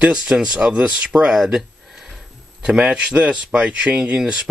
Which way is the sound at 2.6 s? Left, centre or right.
Centre.